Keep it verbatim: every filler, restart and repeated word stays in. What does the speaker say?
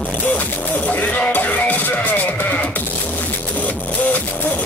We gonna get on down now.